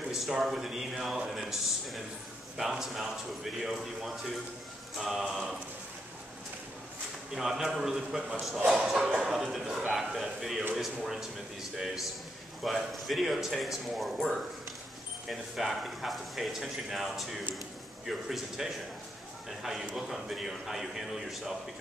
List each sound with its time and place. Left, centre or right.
0.1 s a man's voice: centre
7.3 s speech: centre
8.2 s a man's voice: centre